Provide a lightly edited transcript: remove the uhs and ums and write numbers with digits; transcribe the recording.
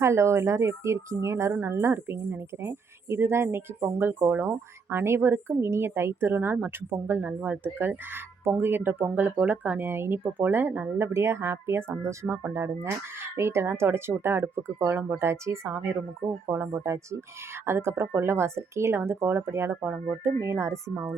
Hello, எல்லோரும் எப்படி இருக்கீங்க? எல்லோரும் நல்லா இருப்பீங்கன்னு நினைக்கிறேன். இதுதான் இன்றைக்கி பொங்கல் கோலம். அனைவருக்கும் இனிய தைத்திருநாள் மற்றும் பொங்கல் நல்வாழ்த்துக்கள். பொங்குகின்ற பொங்கலை போல் இனிப்பு போல் நல்லபடியாக ஹாப்பியாக சந்தோஷமாக கொண்டாடுங்க. வீட்டெல்லாம் தொடச்சி விட்டா அடுப்புக்கு கோலம் போட்டாச்சு, சாமி ரூமுக்கும் கோலம் போட்டாச்சு. அதுக்கப்புறம் கொல்லை வாசல் கீழே வந்து கோலப்பொடியால் கோலம் போட்டு மேலே அரிசி மாவு.